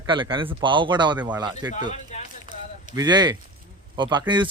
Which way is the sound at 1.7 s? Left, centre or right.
Left.